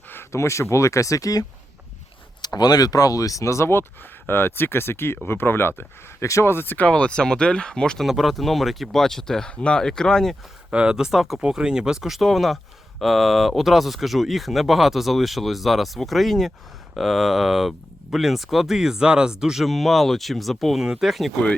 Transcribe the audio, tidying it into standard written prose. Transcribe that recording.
Тому що були косяки, вони відправились на завод ці косяки виправляти. Якщо вас зацікавила ця модель, можете набирати номер, який бачите на екрані. Доставка по Україні безкоштовна. Одразу скажу, їх небагато залишилось зараз в Україні. Блін, склади зараз дуже мало чим заповнені технікою.